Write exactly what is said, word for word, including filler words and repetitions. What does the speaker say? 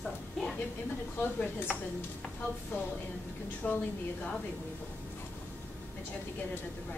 Yeah. Im- Imidacloprid has been helpful in controlling the agave weevil, but you have to get it at the right